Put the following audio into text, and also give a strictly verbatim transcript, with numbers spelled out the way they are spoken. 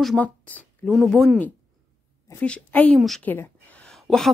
مط، لونه بني، مفيش اي مشكلة. وحط.